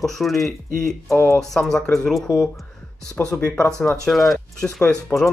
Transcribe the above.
Koszuli i o sam zakres ruchu, sposób jej pracy na ciele. Wszystko jest w porządku.